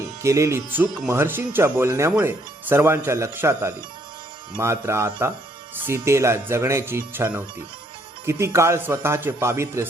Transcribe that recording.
केलेली चूक महर्षींच्या बोलण्यामुळे सर्वांच्या लक्षात आली. मात्र आता सीतेला जगण्याची इच्छा नव्हती. किती काळ स्वतःचे पावित्र्य.